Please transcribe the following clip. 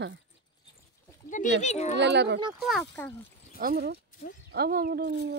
हाँ। ले, ले ला रोट। अमरूद? अब अमरूद।